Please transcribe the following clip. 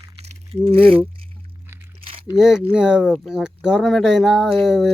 మీరు ఏ గవర్నమెంట్ అయినా.